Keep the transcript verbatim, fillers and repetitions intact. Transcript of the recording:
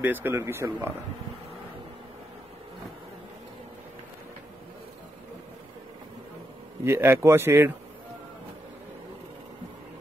Base colour की शलवार है। ये एक्वा शेड।